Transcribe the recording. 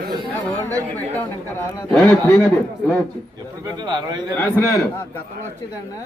శ్రీనది ఇలా వచ్చి. రాసినారు. గతంలో వచ్చేదండి.